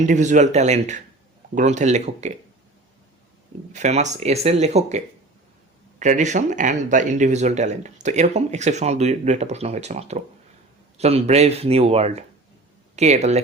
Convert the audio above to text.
Individual talent গ্রন্থের লেখককে? Famous এসের লেখককে? Tradition and the Individual Talent. তো এরকম এক্সেপশনাল দুই একটা প্রশ্ন হয়েছে মাত্র। যেমন brave new world কে এটা?